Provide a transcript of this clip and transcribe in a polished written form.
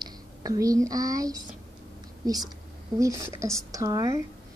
Green eyes with a star.